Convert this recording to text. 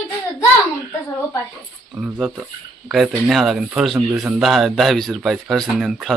तसं जा मग तसं उपाशी. जातो, काहीतरी न्यावं लागेल फरसन बिरसन, 10-10-20 रुपयाचे फरसन नेऊन खा.